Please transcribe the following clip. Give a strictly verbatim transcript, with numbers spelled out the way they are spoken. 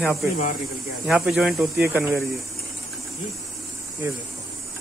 यहाँ पे बाहर निकल के यहाँ पे जॉइंट होती है कन्वेयर। ये ये देखो।